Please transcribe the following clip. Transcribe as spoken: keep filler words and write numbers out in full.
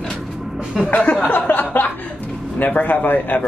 Never. Never have I ever.